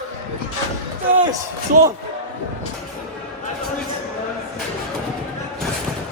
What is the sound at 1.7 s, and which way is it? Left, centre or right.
Speech, right.